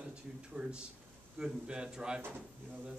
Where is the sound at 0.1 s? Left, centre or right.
Centre.